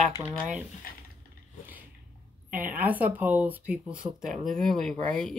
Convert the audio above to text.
Black one, right? And I suppose people took that literally, right?